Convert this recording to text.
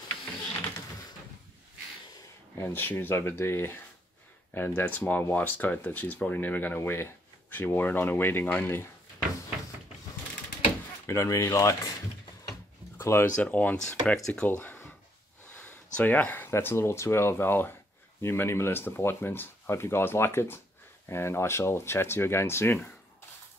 And shoes over there. And that's my wife's coat that she's probably never going to wear. She wore it on a wedding only. We don't really like clothes that aren't practical. So yeah, that's a little tour of our new minimalist apartment. Hope you guys like it, and I shall chat to you again soon.